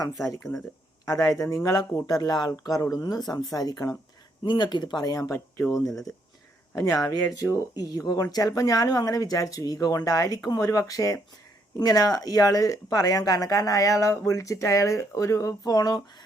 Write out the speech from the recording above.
സംസാരിക്കുന്നത്. അതായത് നിങ്ങളെ കൂട്ടറിലെ ആൾക്കാരോടൊന്ന് സംസാരിക്കണം, നിങ്ങൾക്കിത് പറയാൻ പറ്റുമോ എന്നുള്ളത്. അത് ഞാൻ വിചാരിച്ചു ഈഗോ കൊണ്ട്, ചിലപ്പോൾ ഞാനും അങ്ങനെ വിചാരിച്ചു ഈഗോ കൊണ്ടായിരിക്കും ഒരു പക്ഷേ ഇങ്ങനെ ഇയാൾ പറയാൻ കാരണം അയാളെ വിളിച്ചിട്ട് അയാൾ ഒരു ഫോണോ